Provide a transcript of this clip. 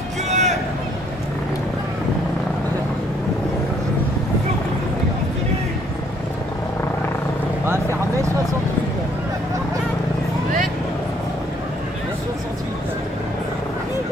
On va faire mai 68. Ouais. Mai 68.